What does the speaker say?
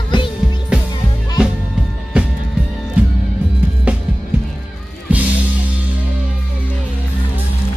Putting grease in her, okay?